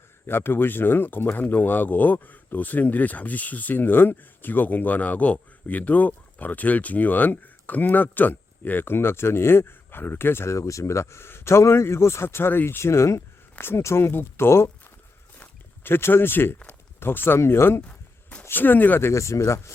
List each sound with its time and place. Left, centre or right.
0.3 s speech: left
17.8 s a sound: centre
18.4 s speech: left